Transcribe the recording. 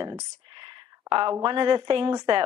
One of the things that